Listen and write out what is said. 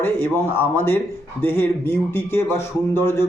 এবং আমাদের দেহের বিউটিকে বা সৌন্দর্য।